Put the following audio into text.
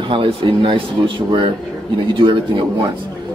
Highlights a nice solution where you do everything at once.